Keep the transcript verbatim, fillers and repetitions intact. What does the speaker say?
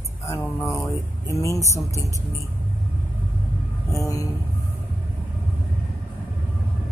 I don't know, it, it means something to me. And